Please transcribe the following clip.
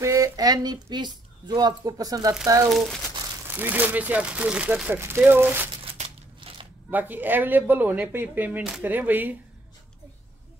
पे any piece जो आपको पसंद आता है वो वीडियो में से आप चूज कर सकते हो। बाकी अवेलेबल होने पे ही पेमेंट करें भाई।